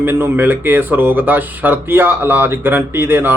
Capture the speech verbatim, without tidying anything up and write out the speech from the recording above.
مینوں مل کے اس روگ دا شرطیہ علاج گارنٹی دے نال۔